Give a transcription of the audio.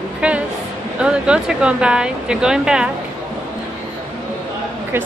Chris. Oh, the goats are going by. They're going back. Chris.